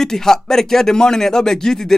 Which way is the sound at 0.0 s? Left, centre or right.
Centre.